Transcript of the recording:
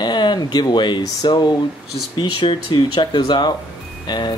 And giveaways. So just be sure to check those out. And